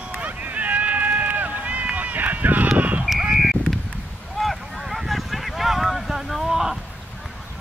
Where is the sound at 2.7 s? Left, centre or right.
Right.